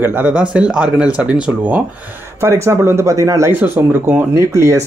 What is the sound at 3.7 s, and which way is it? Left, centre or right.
Speech, right.